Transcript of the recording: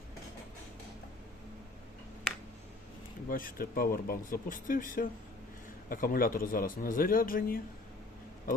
Бачите, Powerbank запустився. Акумулятори зараз не заряджені.